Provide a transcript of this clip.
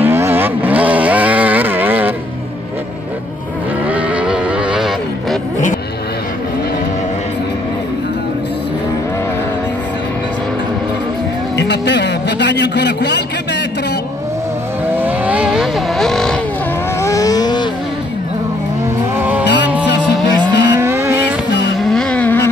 E Matteo guadagna ancora qualche metro. Danza su questa pista.